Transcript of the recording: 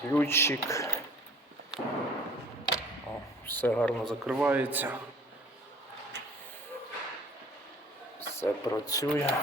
Ключик. О, все гарно закривається. Все працює.